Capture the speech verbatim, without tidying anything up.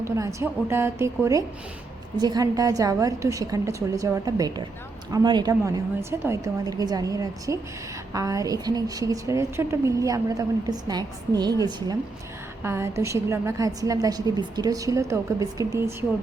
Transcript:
মতন আছে, ওটাতে করে যেখানটা যাওয়ার তো সেখানটা চলে যাওয়াটা বেটার, আমার এটা মনে হয়েছে, তাই তোমাদেরকে জানিয়ে রাখছি। আর এখানে এসে গেছিলো যে ছোট্ট বিল্লি, আমরা তখন একটু স্ন্যাক্স নিয়েই গেছিলাম, তো সেগুলো আমরা খাচ্ছিলাম, তার সাথে বিস্কিটও ছিল, তো ওকে বিস্কিট দিয়েছি। ওর।